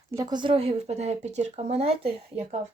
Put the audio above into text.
Для козерогів випадає п'ятірка монети, яка